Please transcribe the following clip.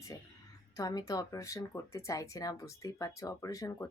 তো আমি তো অপারেশন করতে চাইছি না, বুঝতেই পারছো। অপারেশন।